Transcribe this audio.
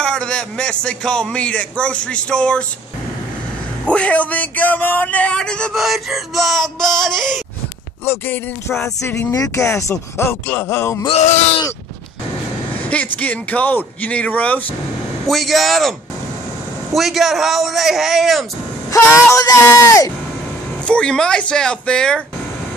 Tired of that mess they call meat at grocery stores? Well, then come on down to the Butcher's Block, buddy! Located in Tri-City, Newcastle, Oklahoma. It's getting cold. You need a roast? We got 'em. We got holiday hams. Holiday! For you mice out there.